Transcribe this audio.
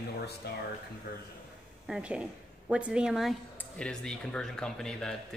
North Star Conversion. Okay. What's VMI? It is the conversion company that